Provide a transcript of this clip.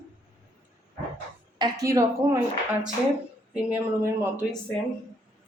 একই রকম আছে, প্রিমিয়াম রুমের মতোই সেম।